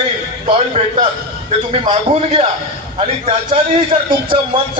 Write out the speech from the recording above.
Toy भेटतात, ते तुम्ही मागून घ्या आणि त्याच्यानेही जर तुमचं मन.